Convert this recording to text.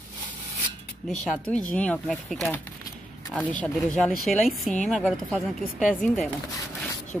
Lixar tudinho, ó, como é que fica a lixadeira. Eu já lixei lá em cima, agora eu tô fazendo aqui os pezinhos dela. Deixa eu